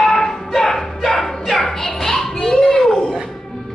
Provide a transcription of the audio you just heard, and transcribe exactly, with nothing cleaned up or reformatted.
Duck, duck, duck.